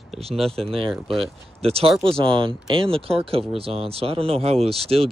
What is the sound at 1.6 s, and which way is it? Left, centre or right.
Speech, right.